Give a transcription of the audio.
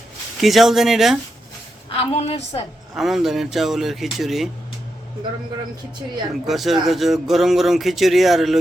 কি চাউল জানি এটা? আমনের স্যার। আমন ধানের চাউলের খিচুড়ি। গরম গরম খিচুড়ি আর গছের গছ গরম গরম খিচুড়ি আর হলো।